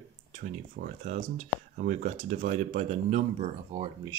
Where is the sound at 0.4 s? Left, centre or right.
Right.